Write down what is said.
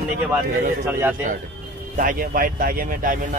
के बाद में ये चढ़ जाते हैं धागे, वाइट धागे में डायमंड।